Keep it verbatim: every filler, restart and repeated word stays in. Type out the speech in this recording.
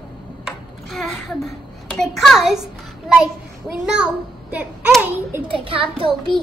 Because, like, we know that A is the capital B.